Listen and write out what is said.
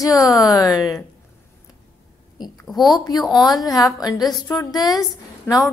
Hope you all have understood this. Now